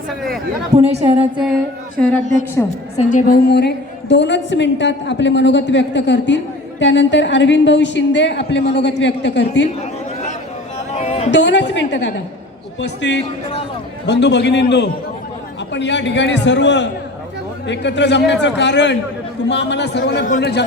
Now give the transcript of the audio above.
पुणे शहराचे शहराध्यक्ष संजय भाऊ मोरे 2च मिनिटात आपले मनोगत व्यक्त करतील. त्यानंतर अरविंद भाऊ शिंदे आपले मनोगत व्यक्त करतील. 2च मिनिटं दादा. उपस्थित बंधू भगिनींनो, आपण या ठिकाणी सर्व एकत्र जमण्याचं कारण तुम्हा आम्हाला सर्वांना पूर्ण.